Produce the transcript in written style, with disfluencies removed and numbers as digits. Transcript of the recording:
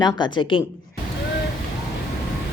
নাকা চেকিং।